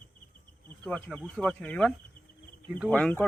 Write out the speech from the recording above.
বুঝতে পারছি না, বুঝতে পারছি না ইভান, কিন্তু ভয়ঙ্কর।